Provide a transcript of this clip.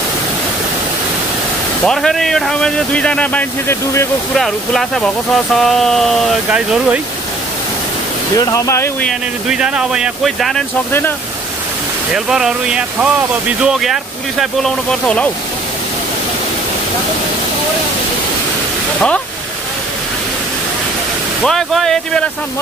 भर्खरै यो ठाउँमा चाहिँ दुईजना मान्छे चाहिँ डुबेको कुराहरू खुलासा भएको छ गाइजहरू है। यो ठाउँमा है ऊ यहाँनिर दुईजना, अब यहाँ कोही जान पनि सक्दैन, हेल्परहरू यहाँ छ। अब बिजोग यार, पुलिसलाई बोलाउनु पर्छ होला हौ। गयो गयो यति बेलासम्म।